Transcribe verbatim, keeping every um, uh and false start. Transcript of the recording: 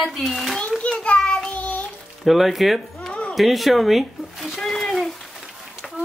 Daddy. Thank you, Daddy. You like it? Can you show me? You sure?